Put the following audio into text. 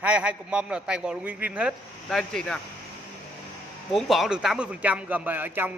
Hai cục mâm là toàn bộ là nguyên zin hết. Đây anh chị nè. Bốn vỏ được 80%, gầm bề ở trong.